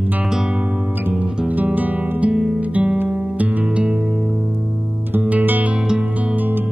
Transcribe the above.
(no speech)